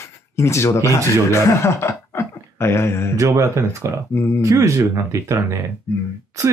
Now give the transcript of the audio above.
非日常だから。非日常である。はいはいはい。乗馬やってるんですから。うん。 90なんて言ったらね、うん。杖。